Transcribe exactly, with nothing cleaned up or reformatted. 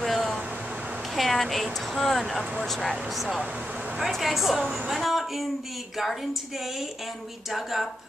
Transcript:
Will can a ton of horseradish. So, all right guys, cool. So we went out in the garden today and we dug up